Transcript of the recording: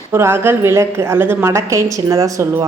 ஒரு அகல் விளக்கு அல்லது மடக்கைன்னு சின்னதாக சொல்லுவாங்க.